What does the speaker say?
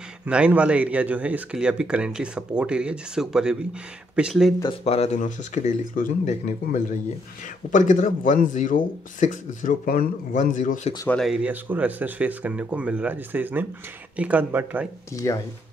9 वाला एरिया जो है इसके लिए अभी currently support area, जिससे ऊपर अभी पिछले 10-12 दिनों से इसकी डेली क्लोजिंग देखने को मिल रही है। ऊपर की तरफ 106, 0.106 वाला एरिया इसको रेजिस्टेंस फेस करने को मिल रहा है, जिसे इसने एक आध बार ट्राई किया है।